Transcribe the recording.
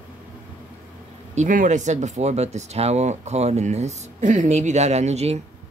Even what I said before about this Tower card and this, maybe that energy.